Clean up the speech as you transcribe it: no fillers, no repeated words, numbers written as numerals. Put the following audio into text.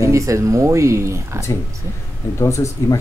Índices muy altos. Sí. Entonces, imagínate.